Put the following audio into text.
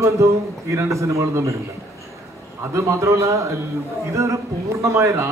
ബന്ധവും ഈ രണ്ട് സിനിമകളും തമ്മിലില്ല. അത് മാത്രമല്ല, ഇതൊരു പൂർണ്ണമായ.